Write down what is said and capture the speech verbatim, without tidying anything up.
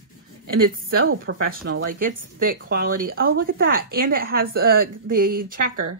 And it's so professional. Like, it's thick quality. Oh, look at that. And it has uh, the tracker.